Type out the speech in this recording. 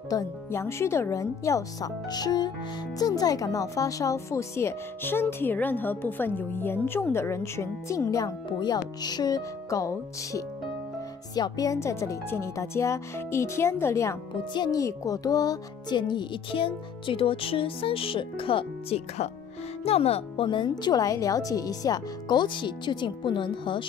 等阳虚的人要少吃。正在感冒发烧、腹泻、身体任何部分有严重的人群，尽量不要吃枸杞。小编在这里建议大家，一天的量不建议过多，建议一天最多吃30克即可。那么我们就来了解一下枸杞究竟不能和